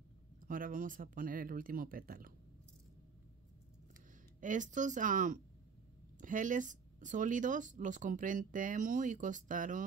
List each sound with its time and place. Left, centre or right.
0.5 s speech: right
4.4 s speech: right